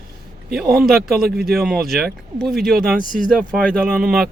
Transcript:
Bir 10 dakikalık videom olacak. Bu videodan siz de faydalanmak.